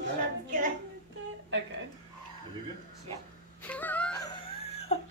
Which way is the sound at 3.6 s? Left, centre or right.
Centre.